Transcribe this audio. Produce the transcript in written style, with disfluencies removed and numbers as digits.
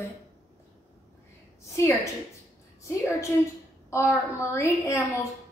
Sea urchins. Sea urchins are marine animals.